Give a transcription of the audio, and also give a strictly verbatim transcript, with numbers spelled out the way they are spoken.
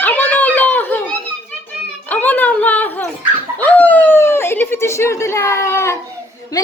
Aman Allah'ım. Aman Allah'ım. Oo, Elif'i düşürdüler.